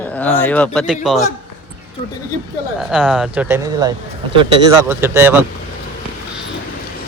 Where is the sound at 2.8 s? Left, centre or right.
Centre.